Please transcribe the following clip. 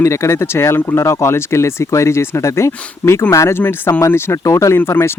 మీరు ఎక్కడైతే చేయాలనుకున్నారో ఆ కాలేజ్కి వెళ్ళేసి క్వైరీ చేసినట్టయితే మీకు మేనేజ్మెంట్కి సంబంధించిన టోటల్ ఇన్ఫర్మేషన్.